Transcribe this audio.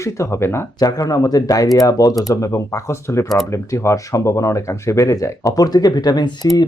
হবে না, যার কারণে আমাদের ডায়রিয়া, বদহজম এবং পাকস্থলীর প্রবলেমটি হওয়ার সম্ভাবনা অনেকাংশে বেড়ে যায়। অপরদিকে ভিটামিন সি।